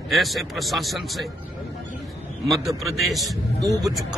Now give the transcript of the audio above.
ऐसे प्रशासन से मध्य प्रदेश ऊब चुका।